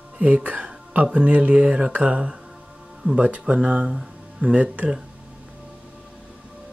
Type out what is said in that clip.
एक अपने लिए रखा बचपना मित्र।